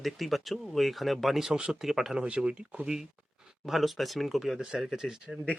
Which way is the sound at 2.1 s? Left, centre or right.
Right.